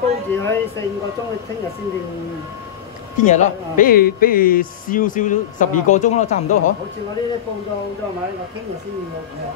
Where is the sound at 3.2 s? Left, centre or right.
Left.